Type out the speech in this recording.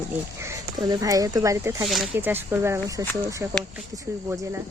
নেই। তোমাদের ভাইয়া তো বাড়িতে থাকে না, কে চাষ করবে? আর আমার শ্বশুর সেরকম একটা কিছুই বোঝে না।